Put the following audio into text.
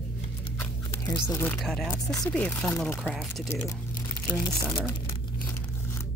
Here's the wood cutouts. This would be a fun little craft to do during the summer.